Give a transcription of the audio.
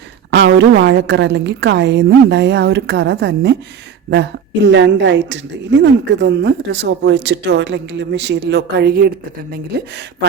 ആ ഒരു വാഴക്കറ അല്ലെങ്കിൽ കായയിൽ നിന്ന് ഉണ്ടായ ആ ഒരു കറ തന്നെ ഇല്ലാണ്ടായിട്ടുണ്ട്. ഇനി നമുക്കിതൊന്ന് ഒരു സോപ്പ് വെച്ചിട്ടോ അല്ലെങ്കിൽ മെഷീനിലോ കഴുകിയെടുത്തിട്ടുണ്ടെങ്കിൽ.